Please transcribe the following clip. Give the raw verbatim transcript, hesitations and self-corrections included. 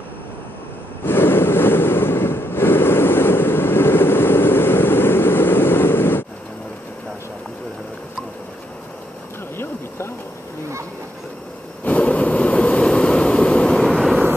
Andiamo a casa. No, io abitavo in giro.